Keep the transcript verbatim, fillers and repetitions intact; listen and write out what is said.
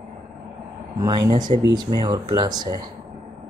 Minus है बीच में और प्लस है।